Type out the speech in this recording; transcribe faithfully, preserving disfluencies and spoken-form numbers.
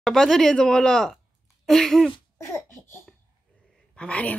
爸爸的脸怎么了？爸爸脸。